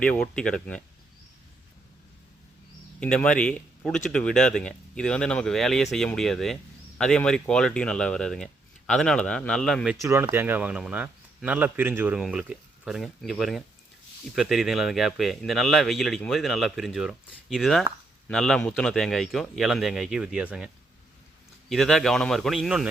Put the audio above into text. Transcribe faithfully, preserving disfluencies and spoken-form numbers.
அப்படியே ஒட்டி கிடக்குங்க. இந்த மாதிரி பிடிச்சிட்டு விடாதுங்க. இது வந்து நமக்கு வேலையே செய்ய முடியாது. அதே மாதிரி குவாலிட்டியும் நல்லா வராதுங்க. அதனால தான் நல்லா மெச்சூர்டான தேங்காய் வாங்கினோம்னா நல்லா பிரிஞ்சு வருங்க உங்களுக்கு. பாருங்கள், இங்கே பாருங்கள், இப்போ தெரியுதுங்களா அந்த கேப்பு? இந்த நல்லா வெயில் அடிக்கும்போது இது நல்லா பிரிஞ்சு வரும். இதுதான் நல்லா முத்துன தேங்காய்க்கும் இளம் தேங்காய்க்கும் வித்தியாசங்க. இதை தான் கவனமாக இருக்கணும். இன்னொன்று.